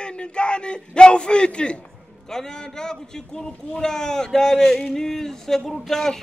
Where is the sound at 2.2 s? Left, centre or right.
Centre.